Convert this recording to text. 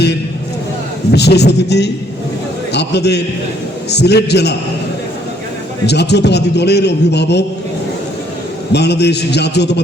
বিশেষ অতিথি আপনাদের সিলেট জেলা জাতীয়তাবাদী দলের অভিভাবক, বাংলাদেশ জাতীয়তাবাদী।